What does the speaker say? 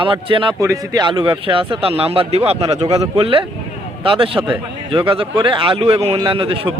আমার চেনা পরিচিতি আলু ব্যবসা আছে, তার নাম্বার দিব, আপনারা যোগাযোগ করলে তাদের সাথে যোগাযোগ করে আলু এবং অন্যান্য যে সবজি।